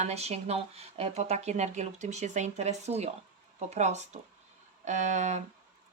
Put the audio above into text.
Sięgną po takie energie lub tym się zainteresują po prostu.